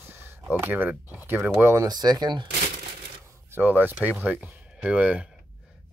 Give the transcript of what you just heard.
I'll give it a whirl in a second. So all those people who are